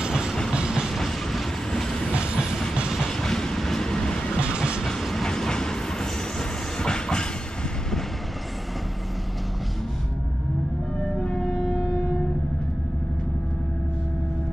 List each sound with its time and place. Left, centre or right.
0.0 s vehicle: centre
0.7 s train: centre
0.9 s train: centre
3.1 s train: centre
4.4 s train: right
4.8 s train: centre
11.1 s siren: centre